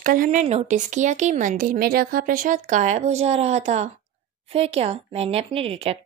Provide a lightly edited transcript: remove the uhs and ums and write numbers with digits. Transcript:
कल हमने नोटिस किया कि मंदिर में रखा प्रसाद गायब हो जा रहा था। फिर क्या, मैंने अपने डिटेक्टिव।